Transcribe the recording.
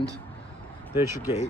There's your gate.